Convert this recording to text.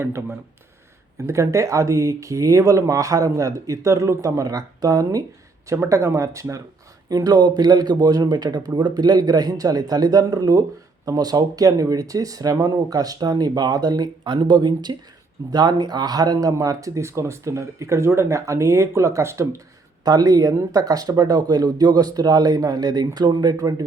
అంటాం మనం. ఎందుకంటే అది కేవలం ఆహారం కాదు, ఇతరులు తమ రక్తాన్ని చెమటగా మార్చినారు. ఇంట్లో పిల్లలకి భోజనం పెట్టేటప్పుడు కూడా పిల్లలు గ్రహించాలి, తల్లిదండ్రులు తమ సౌఖ్యాన్ని విడిచి శ్రమను, కష్టాన్ని, బాధల్ని అనుభవించి దాన్ని ఆహారంగా మార్చి తీసుకొని వస్తున్నారు. ఇక్కడ చూడండి, అనేకుల కష్టం. తల్లి ఎంత కష్టపడ్డా, ఒకవేళ ఉద్యోగస్తురాలైనా లేదా ఇంట్లో ఉండేటువంటి